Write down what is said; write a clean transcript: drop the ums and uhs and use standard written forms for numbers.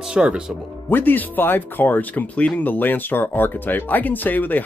Serviceable. With these 5 cards completing the Lanstar archetype, I can say with a